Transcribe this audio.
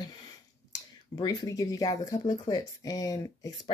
Briefly give you guys a couple of clips and express.